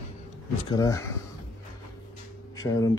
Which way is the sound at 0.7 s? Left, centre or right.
Centre.